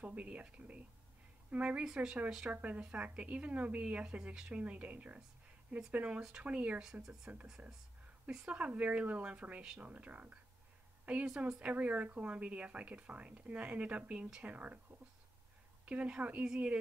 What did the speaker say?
BDF can be. In my research, I was struck by the fact that even though BDF is extremely dangerous, and it's been almost 20 years since its synthesis, we still have very little information on the drug. I used almost every article on BDF I could find, and that ended up being 10 articles. Given how easy it